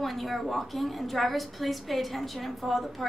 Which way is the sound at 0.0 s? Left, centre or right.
Centre.